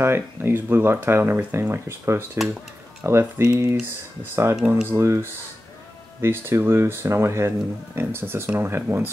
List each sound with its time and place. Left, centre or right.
0.0 s speech: right